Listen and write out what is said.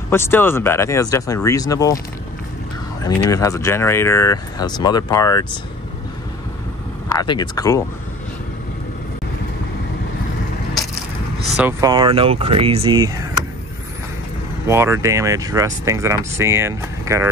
Which still isn't bad. I think that's definitely reasonable. I mean, even if it has a generator, has some other parts, I think it's cool. So far, no crazy water damage, rust things that I'm seeing. Got our